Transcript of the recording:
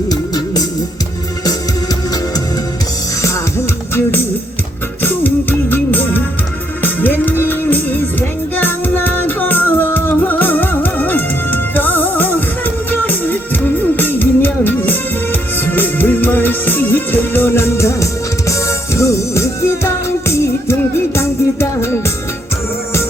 한 줄이 퉁기면 옛님이 생각나고 또 한 줄을 퉁기면 술맛이 절로 난다. 둥기당기 둥기당기당.